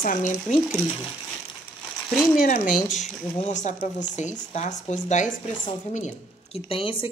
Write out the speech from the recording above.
Lançamento incrível. Primeiramente, eu vou mostrar pra vocês, tá? As coisas da Expressão Feminina. Que tem esse